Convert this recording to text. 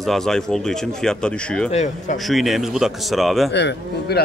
Daha zayıf olduğu için fiyat da düşüyor. Evet, tabii. Şu ineğimiz bu da kısır abi. Evet, bu biraz.